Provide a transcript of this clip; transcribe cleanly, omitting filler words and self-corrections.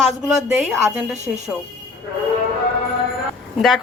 মাছগুলো দেই, আজানটা শেষ হোক। দেখো।